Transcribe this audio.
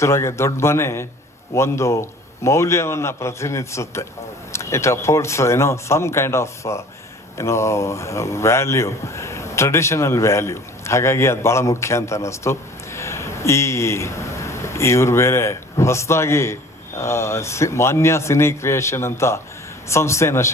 ಹಾಗೆ ದೊಡ್ಡ ಮನೆ ಒಂದು ಮೌಲ್ಯವನ್ನು ಪ್ರತಿನಿಧಿಸುತ್ತೆ. It upholds some kind of value, traditional value. ಹಾಗಾಗಿ ಅದು ಭಾಳ ಮುಖ್ಯ ಅಂತ ಅನ್ನಿಸ್ತು. ಇವರು ಬೇರೆ ಹೊಸದಾಗಿ ಮಾನ್ಯ ಸಿನಿ ಕ್ರಿಯೇಷನ್ ಅಂತ ಸಂಸ್ಥೆಯನ್ನು.